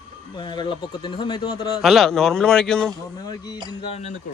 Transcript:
വെള്ളപ്പൊക്കത്തിന്റെ സമയത്ത് മാത്രം. അല്ല, നോർമൽ മഴയ്ക്കൊന്നും. നോർമൽ മഴയ്ക്ക് ഇതിന്റെ തന്നെ നിൽക്കുള്ളൂ.